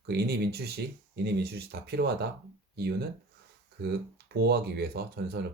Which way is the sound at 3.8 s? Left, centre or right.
Right.